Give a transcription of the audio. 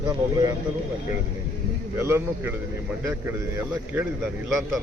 ನೋಡ್ರಿ ಅಂತಲೂ ನಾನು ಕೇಳಿದ್ದೀನಿ, ಎಲ್ಲರನ್ನೂ ಕೇಳಿದ್ದೀನಿ, ಮಂಡ್ಯ ಕೇಳಿದ್ದೀನಿ, ಎಲ್ಲ ಕೇಳಿದ್ದೀನಿ ನಾನು, ಇಲ್ಲ ಅಂತ.